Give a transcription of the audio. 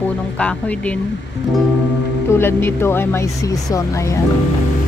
Punong kahoy din. Tulad nito ay may season, ayan.